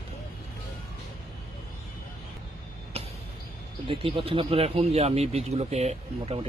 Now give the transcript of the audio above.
দেখতেই পাচ্ছেন আপনারা এখন যে আমি বীজগুলোকে মোটামুটি।